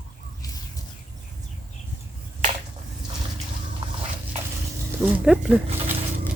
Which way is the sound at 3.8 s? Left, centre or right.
Right.